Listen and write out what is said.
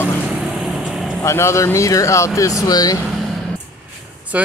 Another meter out this way. So